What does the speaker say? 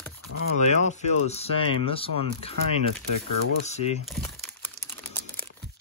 Oh, they all feel the same. This one kind of thicker. We'll see.